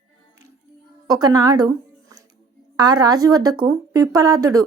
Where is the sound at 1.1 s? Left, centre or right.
Centre.